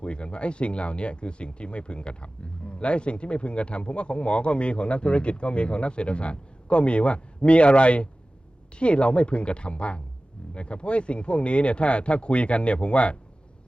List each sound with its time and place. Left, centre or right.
0.0 s speech: left